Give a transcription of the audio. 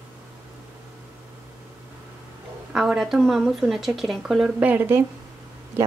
Ahora tomamos una chaquira en color verde y la